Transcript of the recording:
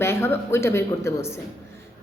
ব্যয় হবে ওইটা বের করতে বলছে।